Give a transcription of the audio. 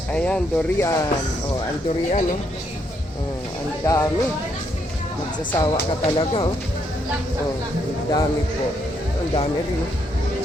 Ayan, durian. Oh, ang durian, oh. Oh, ang dami. Magsasawa ka talaga, oh. Oh, ang dami po. Ang dami rin, oh.